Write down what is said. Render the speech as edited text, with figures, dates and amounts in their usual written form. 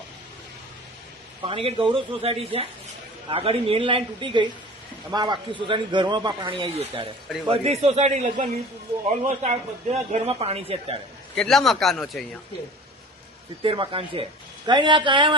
પાણીગેટ ગૌરવ society છે. આગળ main line તૂટી ગઈ, એમાં આખી સોસાયટી ઘરમાં પણ પાણી આવી ગયું અત્યારે. બધી સોસાયટી લગભગ ઓલમોસ્ટ આ બધા ઘરમાં પાણી છે અત્યારે. કેટલા મકાનો છે અહીંયા? 70 મકાન છે. કઈ નહીં, આ કાયમ.